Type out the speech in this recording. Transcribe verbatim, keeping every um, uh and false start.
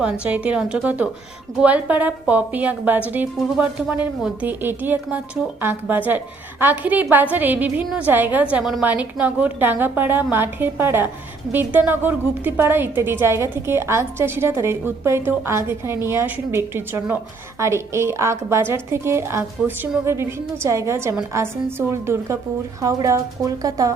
পঞ্চায়েতের অন্তর্গত গোয়ালপাড়া পপি আখ বাজারে পূর্ব বর্ধমানের মধ্যে এটি একমাত্র আখ বাজার। আখের এই বাজারে বিভিন্ন জায়গা যেমন মানিকনগর, ডাঙ্গাপাড়া, মাঠের পাড়া, বিদ্যানগর, গুপ্তিপাড়া ইত্যাদি জায়গা থেকে আখ চাষিরা তাদের উৎপাদিত আখ এখানে নিয়ে আসেন বিক্রির জন্য। আর এই আখ বাজার থেকে আখ পশ্চিমবঙ্গের বিভিন্ন জায়গা যেমন আসানসোল, দুর্গাপুর, হাওড়া, কলকাতা।